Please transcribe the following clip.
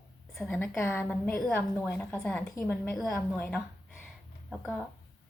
สถานการณ์มันไม่เอื้ออำนวยนะคะ สถานที่มันไม่เอื้ออำนวยเนาะ แล้วก็